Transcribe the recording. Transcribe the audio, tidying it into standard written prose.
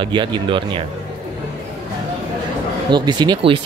Bagian indoornya. Untuk di sini kuis.